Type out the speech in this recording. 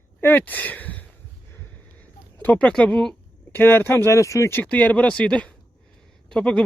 Evet. Toprakla bu kenarı tam zaten suyun çıktığı yer burasıydı. Toprakla.